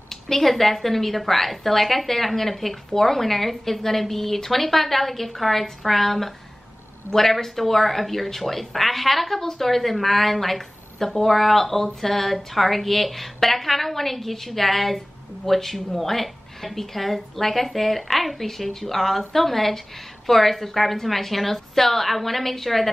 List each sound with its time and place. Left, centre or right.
0.1 s speech: centre